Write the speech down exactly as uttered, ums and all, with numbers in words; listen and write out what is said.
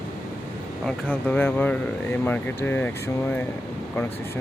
আমার খালাতো ভাই আবার এই মার্কেটে একসময় কনস্ট্রাকশন।